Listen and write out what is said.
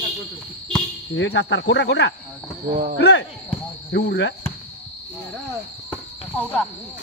ఏం చేస్తారు? కుట్రా కుట్రా రే ఎవరురా?